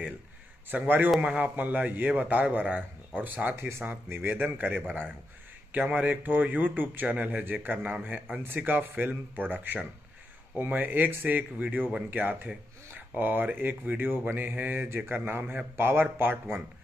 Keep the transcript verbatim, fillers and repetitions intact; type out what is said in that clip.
संगवारी हो, मैं आप मन ला ये बताए बर आए हूँ और साथ ही साथ निवेदन करे बर आए हूँ कि हमारे एक ठो यूट्यूब चैनल है जेकर नाम है अंशिका फिल्म प्रोडक्शन। वो मैं एक से एक वीडियो बन के आथे और एक वीडियो बने हैं जेकर नाम है power part one.